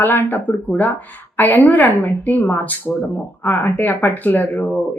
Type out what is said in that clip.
అలాంటప్పుడు కూడా ఆ ఎన్విరాన్మెంట్ని మార్చుకోవడము, అంటే ఆ పర్టికులర్.